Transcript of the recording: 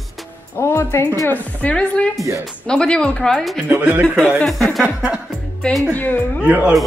Oh, thank you. Seriously? Yes. Nobody will cry? Nobody will cry. Thank you. You are.